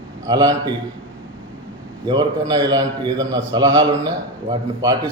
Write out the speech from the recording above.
అలాంటి ఎవరికైనా ఇలాంటి ఏదన్నా సలహాలున్నా వాటిని.